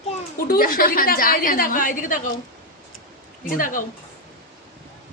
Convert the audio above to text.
কুটুস, এদিকে তাকাও, এদিকে তাকাও, এদিকে তাকাও, এদিকে তাকাও।